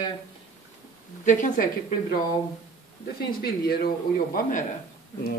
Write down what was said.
Det kan säkert bli bra och det finns viljor att jobba med det.